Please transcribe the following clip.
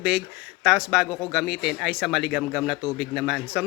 Tapos bago ko gamitin ay sa maligamgam na tubig naman. So